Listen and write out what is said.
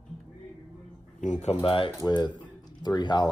You can come back with 3 highlights.